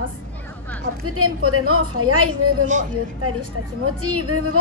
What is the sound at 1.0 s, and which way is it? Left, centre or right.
A woman's voice, right.